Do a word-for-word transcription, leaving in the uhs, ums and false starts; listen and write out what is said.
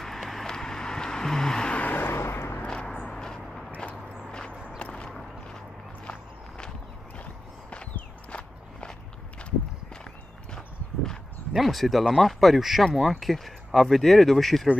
Vediamo se dalla mappa riusciamo anche a vedere dove ci troviamo.